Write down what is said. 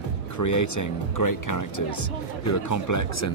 Creating great characters who are complex and